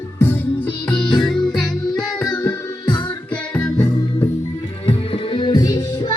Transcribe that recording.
പുഞ്ചിരിയുണ്ടെന്നതും ഓർക്കണം.